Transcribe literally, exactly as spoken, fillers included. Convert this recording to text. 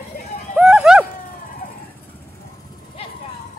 Woohoo!